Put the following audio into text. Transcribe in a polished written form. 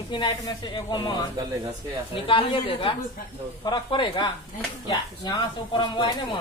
Infinite में से एगो मान निकालिए देगा, फर्क पड़ेगा क्या? यहाँ से ऊपर हम y नहीं मान।